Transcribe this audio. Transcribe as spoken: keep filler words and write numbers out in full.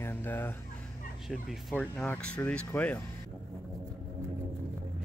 And uh, should be Fort Knox for these quail.